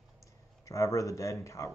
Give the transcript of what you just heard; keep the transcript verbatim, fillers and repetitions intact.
Driver of the Dead and Cowboy.